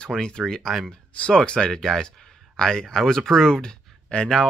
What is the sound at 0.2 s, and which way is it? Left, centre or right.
Speech, centre.